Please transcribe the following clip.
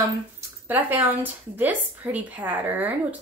But I found this pretty pattern, which